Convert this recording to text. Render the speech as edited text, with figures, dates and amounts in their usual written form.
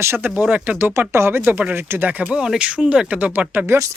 সাথে বড় একটা দোপাট্টা হবে, দোপাট্টাটা একটু দেখাবো। অনেক সুন্দর একটা দোপাট্টা ভিউয়ার্স।